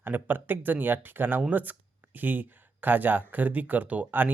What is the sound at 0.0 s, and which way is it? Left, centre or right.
Speech, right.